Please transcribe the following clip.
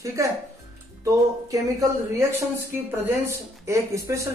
ठीक है, तो केमिकल रिएक्शंस की प्रेजेंस एक स्पेशल।